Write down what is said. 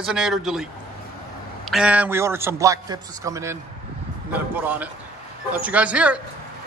Resonator delete. And we ordered some black tips that's coming in. I'm gonna put on it. Let you guys hear it.